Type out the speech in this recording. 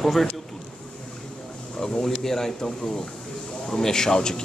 Converteu tudo. Agora vamos liberar então pro mash out aqui.